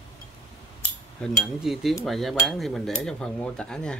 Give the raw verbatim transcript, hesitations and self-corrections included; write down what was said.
Hình ảnh chi tiết và giá bán thì mình để trong phần mô tả nha.